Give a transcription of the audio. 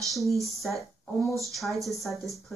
Actually almost tried to set this